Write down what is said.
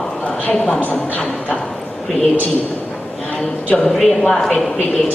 ให้ความสำคัญกับ Creative นะจนเรียกว่าเป็น Creative.